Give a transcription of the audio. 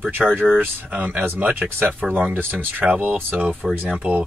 Superchargers as much, except for long distance travel. So for example,